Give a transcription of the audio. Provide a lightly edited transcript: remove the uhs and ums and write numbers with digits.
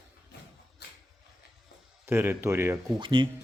Територія кухні.